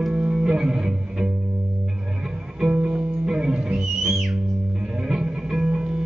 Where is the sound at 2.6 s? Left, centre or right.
Centre.